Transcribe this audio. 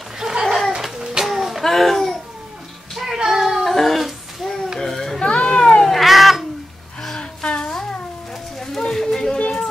Turtles! Hi.